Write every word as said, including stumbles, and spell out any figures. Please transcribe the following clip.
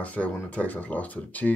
I said when the Texans lost to the Chiefs.